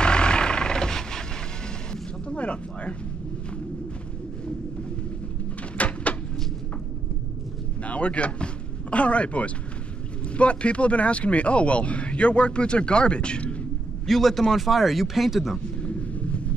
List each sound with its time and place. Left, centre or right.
0.0 s vehicle: left
2.2 s a sound: left
5.8 s door: left
7.8 s speech: left
14.0 s speech: centre
15.8 s a sound: left